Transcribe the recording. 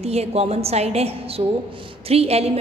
है, common side है। So three element.